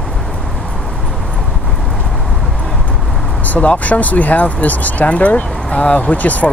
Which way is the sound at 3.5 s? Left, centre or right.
Left.